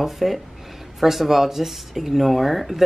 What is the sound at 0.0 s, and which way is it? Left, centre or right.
Speech, centre.